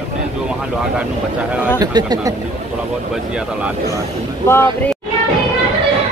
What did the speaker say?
जो वहाँ लोहाघाट में बचा है आज यहाँ करना हमने, थोड़ा बहुत बच गया था लास्ट में। बाप रे।